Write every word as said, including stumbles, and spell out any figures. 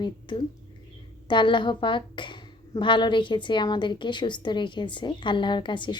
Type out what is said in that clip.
মৃত্যু। তা আল্লাহ পাক ভালো রেখেছে আমাদেরকে, সুস্থ রেখেছে, আল্লাহর কাছে।